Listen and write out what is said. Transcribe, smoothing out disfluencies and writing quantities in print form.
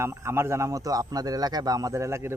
আমার জানা মতো আপনাদের এলাকায় বা আমাদের এলাকায়।